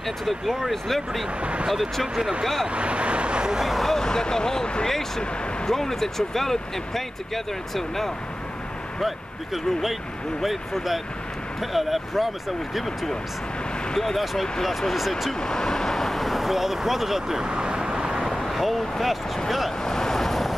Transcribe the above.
Into the glorious liberty of the children of God. For we know that the whole creation groaneth and travaileth in pain together until now. Right, because we're waiting. We're waiting for that promise that was given to us. That's what they said too. For all the brothers out there, hold fast what you got.